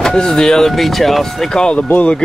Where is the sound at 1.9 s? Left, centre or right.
Left.